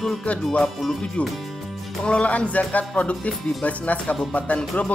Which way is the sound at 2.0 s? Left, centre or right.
Left.